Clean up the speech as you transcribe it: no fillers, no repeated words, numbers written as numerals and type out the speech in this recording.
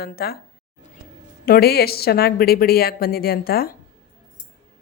ಅಂತ. ನೋಡಿ, ಎಷ್ಟು ಚೆನ್ನಾಗಿ ಬಿಡಿ ಬಿಡಿಯಾಗಿ ಬಂದಿದೆ ಅಂತ.